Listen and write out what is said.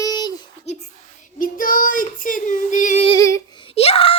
Bir de o içindi. Ya.